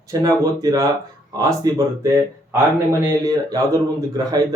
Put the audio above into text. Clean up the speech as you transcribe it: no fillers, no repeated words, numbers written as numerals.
ಚೆನ್ನಾಗಿ ಓದ್ತೀರಾ, ಆಸ್ತಿ ಬರುತ್ತೆ. ಆರನೇ ಮನೆಯಲ್ಲಿ ಯಾವ್ದಾದ್ರು ಒಂದು ಗ್ರಹ ಇದ್ದರೆ.